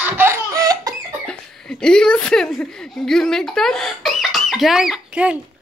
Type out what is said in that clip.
İyi misin? Gülmekten. Gel gel.